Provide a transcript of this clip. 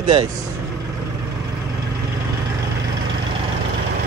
10.